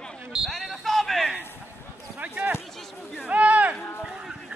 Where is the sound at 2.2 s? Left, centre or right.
Right.